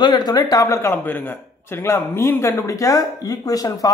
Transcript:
எடுத்தோடனே டேப்லர் காலம் போயிருங்க. சரிங்களா? மீன் கண்டுபிடிக்க ஈக்குவேஷன்.